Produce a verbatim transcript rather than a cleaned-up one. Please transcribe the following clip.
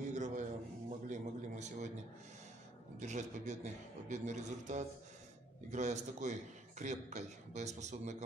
Выигрывая, могли, могли мы сегодня удержать победный, победный результат, играя с такой крепкой, боеспособной командой.